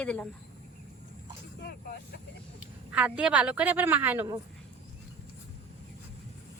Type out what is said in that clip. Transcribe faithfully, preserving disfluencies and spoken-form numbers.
দিলাম। হাত দিয়ে ভালো করে এবার মাখায় নেবো।